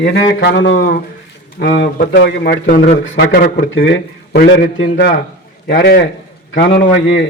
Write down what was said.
ಏನೇ ಕಾನೂನು ಬದ್ಧವಾಗಿ ಮಾಡ್ತೀವಿ ಅಂದ್ರೆ ಅದಕ್ಕೆ ಸಹಕಾರ ಕೊಡ್ತೀವಿ. ಒಳ್ಳೆ ರೀತಿಯಿಂದ ಯಾರೇ ಕಾನೂನುವಾಗಿ.